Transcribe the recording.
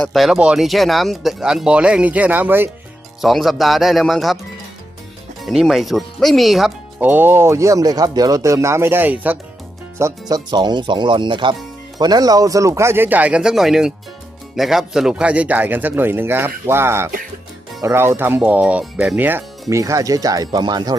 แต่ละบ่อนี้แช่น้ำอันบ่อแรกนี่แช่น้ำไว้2 สัปดาห์ได้แล้วมั้งครับ อันนี้ใหม่สุดไม่มีครับ โอ้เยี่ยมเลยครับ เดี๋ยวเราเติมน้ำไม่ได้สัก2 ลอนนะครับ เพราะฉะนั้นเราสรุปค่าใช้จ่ายกันสักหน่อยหนึ่ง นะครับ สรุปค่าใช้จ่ายกันสักหน่อยหนึ่งครับว่า เราทำบ่อแบบเนี้ยมีค่าใช้จ่ายประมาณเท่า